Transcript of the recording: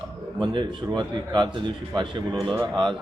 म्हणजे सुरुवाती कालच्या दिवशी 500 बोलवलं, आज.